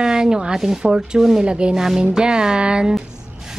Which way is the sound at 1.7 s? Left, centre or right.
Centre.